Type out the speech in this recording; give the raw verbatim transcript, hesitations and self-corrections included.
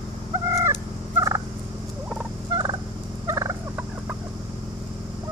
(no speech)